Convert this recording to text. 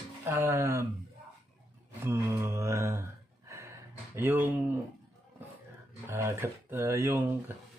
Yung